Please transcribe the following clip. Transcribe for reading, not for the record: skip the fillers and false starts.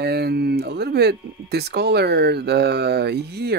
And a little bit discolored here.